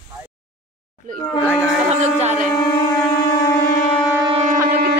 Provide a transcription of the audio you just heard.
हम लोग जा रहे हैं। हम लोग।